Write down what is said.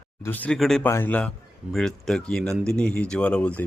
दुसरीकडे पाहायला मिळतं की नंदिनी ही जीवाला बोलते.